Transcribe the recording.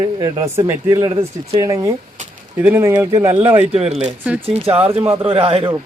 Dress material എടുത്ത് stitch ചെയ്യണമെങ്കിൽ ഇതിന് നിങ്ങൾക്ക് നല്ല റേറ്റ് വരില്ലേ? സ്റ്റിച്ചിങ് ചാർജ് മാത്രം ഒരു 1000.